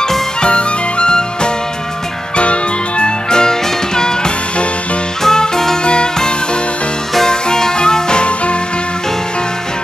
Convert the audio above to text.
(no speech)